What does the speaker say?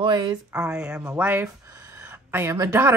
Boys. I am a wife. I am a daughter.